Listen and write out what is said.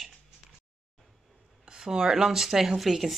For lunch today, hopefully you can